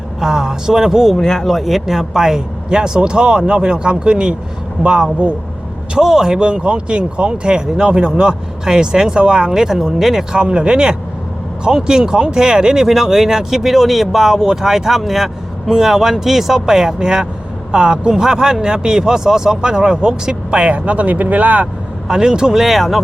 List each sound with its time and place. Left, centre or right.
0.2 s speech: centre
1.1 s speech: centre
10.3 s speech: right
22.0 s speech: centre